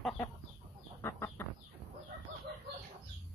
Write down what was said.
(no speech)